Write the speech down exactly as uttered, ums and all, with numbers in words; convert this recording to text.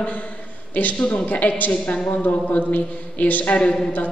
És tudunk-e egységben gondolkodni és erőt mutatni.